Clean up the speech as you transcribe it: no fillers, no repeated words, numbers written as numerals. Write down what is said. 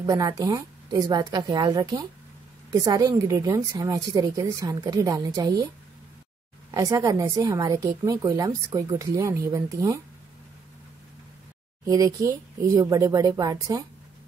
बनाते हैं तो इस बात का ख्याल रखें कि सारे इंग्रेडिएंट्स हमें अच्छी तरीके से छान कर ही डालने चाहिए। ऐसा करने से हमारे केक में कोई लम्स, कोई गुठलियां नहीं बनती हैं। ये देखिए, ये जो बड़े बड़े पार्ट्स हैं।